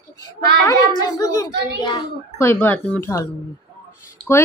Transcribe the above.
आज आप मसरूफ तो नहीं हो? कोई बात नहीं, मैं उठा लूंगी। कोई।